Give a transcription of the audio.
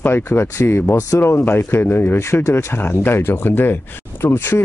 바이크 같이 멋스러운 바이크에는 이런 쉴드를 잘 안 달죠. 근데 좀 추위.